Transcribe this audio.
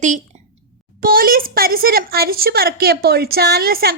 Police പരിസരം അരിച്ചുപെറുക്കിയപ്പോൾ channel.